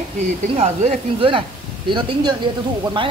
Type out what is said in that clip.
Thì tính ở dưới này, phim dưới này thì nó tính điện tiêu thụ của máy.